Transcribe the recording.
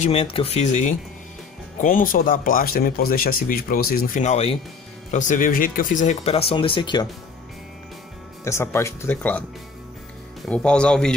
Que eu fiz aí, como soldar plástico, também posso deixar esse vídeo pra vocês no final aí, pra você ver o jeito que eu fiz a recuperação desse aqui, ó, dessa parte do teclado. Eu vou pausar o vídeo.